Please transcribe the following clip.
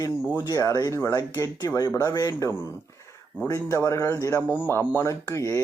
பூஜை அறையில் விளக்கேற்றி வழிபட வேண்டும். முடிந்தவர்கள் தினமும் அம்மனுக்கு.